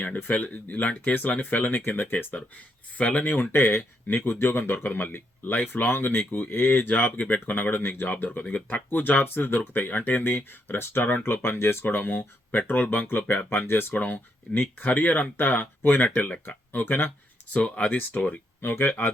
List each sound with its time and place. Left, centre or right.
0.0 s speech: left
3.2 s speech: left
16.0 s speech: left
16.8 s speech: left
17.5 s speech: left